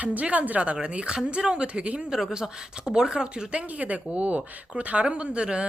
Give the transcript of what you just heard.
간질간질하다 그랬네. 이 간지러운 게 되게 힘들어요. 그래서 자꾸 머리카락 뒤로 당기게 되고, 그리고 다른 분들은